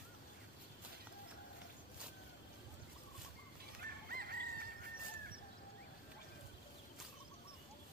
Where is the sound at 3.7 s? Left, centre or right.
Right.